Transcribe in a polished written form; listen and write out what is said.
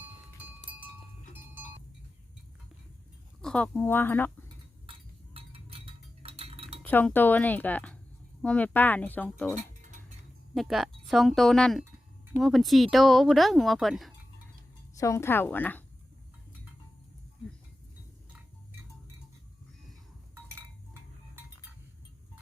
คอกงัวเนาะ สองโตนี่ก็ งัวแม่ป้านี่สองโตนี่ แล้วก็สองโตนั่น งัวเพิ่นสี่โตพู้นเด้อ งัวเพิ่น สองเฒ่าอะนะ